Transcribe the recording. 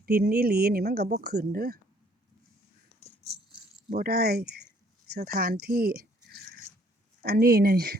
ดินอีหลีนี่มันก็บ่ขึ้นเด้อ บ่ได้สถานที่ อันนี้นี่